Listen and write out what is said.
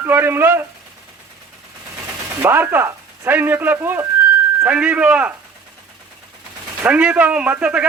ఆధ్వర్యంలో భారత సైనికులకు సంఘీభావం మద్దతుగా.